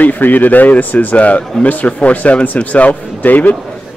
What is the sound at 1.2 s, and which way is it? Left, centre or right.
A man's voice, left.